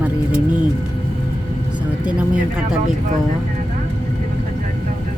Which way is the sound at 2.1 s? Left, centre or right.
Centre.